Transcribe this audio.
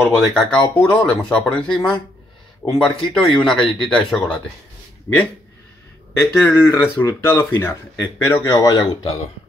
Polvo de cacao puro, lo hemos echado por encima, un barquito y una galletita de chocolate. Bien, este es el resultado final. Espero que os haya gustado.